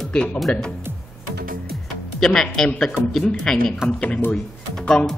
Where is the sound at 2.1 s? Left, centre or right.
Centre.